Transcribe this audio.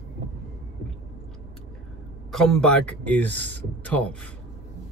Comeback is tough.